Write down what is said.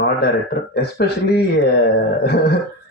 Art director especially.